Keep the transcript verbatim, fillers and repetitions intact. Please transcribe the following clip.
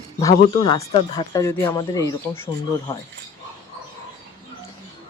ভাবো তো, রাস্তার ধারটা যদি আমাদের এইরকম সুন্দর হয়।